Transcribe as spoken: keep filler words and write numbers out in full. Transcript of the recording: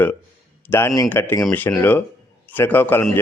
ధాన్యం కట్టింగ్ మిషన్లు శ్రీకాకుళం.